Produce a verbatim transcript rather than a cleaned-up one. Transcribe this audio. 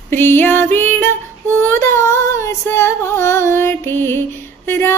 प्रिया वीण उदास वाटे.